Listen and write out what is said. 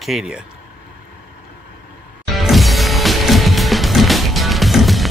Arcadia.